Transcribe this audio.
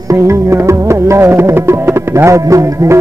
سئیاں لاگی۔